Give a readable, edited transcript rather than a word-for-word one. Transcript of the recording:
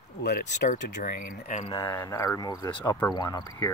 Let it start to drain, and then I remove this upper one up here.